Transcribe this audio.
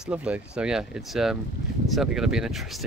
It's lovely. So yeah, it's certainly going to be an interesting